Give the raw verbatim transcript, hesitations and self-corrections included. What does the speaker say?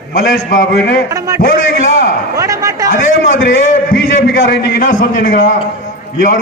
மல்லேஷ் பாபுன்னு போடுவீங்களா? அதே மாதிரி பிஜேபி காரன் இன்னைக்கு என்ன செஞ்சுக்கிறான்?